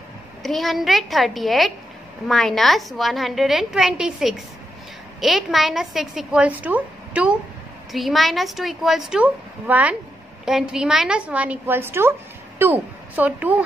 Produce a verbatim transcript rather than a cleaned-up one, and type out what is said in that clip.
three hundred thirty-eight minus one hundred twenty-six. eight minus six equals to two, three minus two equals to one, and three minus one equals to two. So two.